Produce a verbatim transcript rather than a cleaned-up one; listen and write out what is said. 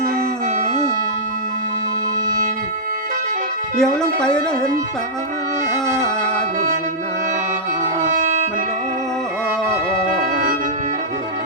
เหลียวลงไปแล้วเห็นปลา อยู่ไหนามันลอย